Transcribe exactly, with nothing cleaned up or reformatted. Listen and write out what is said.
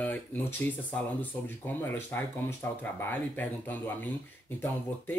Notícias falando sobre como ela está e como está o trabalho e perguntando a mim. Então vou ter